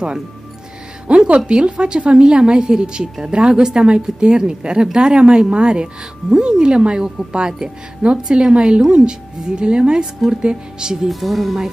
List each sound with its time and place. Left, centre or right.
1.0 s a woman's voice: right
11.1 s speech: centre